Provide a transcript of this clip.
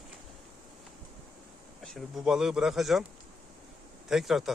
Şimdi bu balığı bırakacağım. Tekrar.